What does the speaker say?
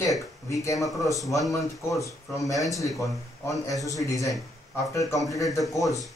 Tech, we came across 1 month course from Mavensilicon on SoC design. After completed the course,